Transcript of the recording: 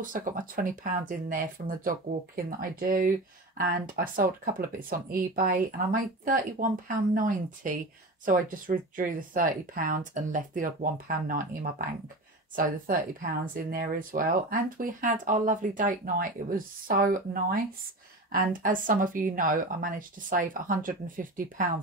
Also got my £20 in there from the dog walking that I do, and I sold a couple of bits on eBay and I made £31.90. So I just withdrew the £30 and left the odd £1.90 in my bank. So the £30 in there as well. And we had our lovely date night. It was so nice. And as some of you know, I managed to save £150.